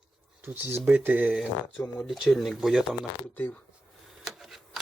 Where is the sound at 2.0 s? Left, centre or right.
Centre.